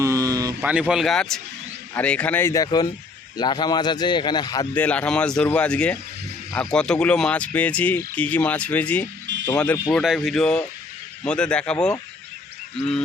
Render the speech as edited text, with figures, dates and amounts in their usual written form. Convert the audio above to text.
পানিফল গাছ। আর এখানেই দেখুন লাঠা মাছ আছে, এখানে হাত দিয়ে লাঠা মাছ ধরবো আজকে। আর কতগুলো মাছ পেয়েছি, কি কি মাছ পেয়েছি তোমাদের পুরোটাই ভিডিও মধ্যে দেখাবো।